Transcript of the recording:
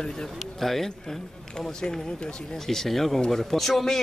Está bien, está bien. Vamos a hacer un minuto de silencio. Sí, señor, como corresponde.